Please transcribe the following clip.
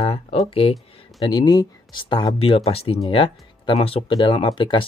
Oke, dan ini stabil pastinya ya. Kita masuk ke dalam aplikasi.